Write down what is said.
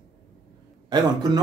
أيضا كل.